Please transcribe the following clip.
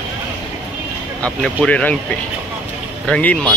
अपने पूरे रंग पे रंगीन मार।